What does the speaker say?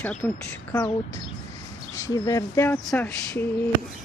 Și atunci caut și verdeața și.